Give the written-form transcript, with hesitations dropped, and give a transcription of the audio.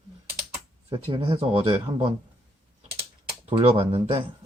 세팅을 해서 어제 한번 돌려봤는데.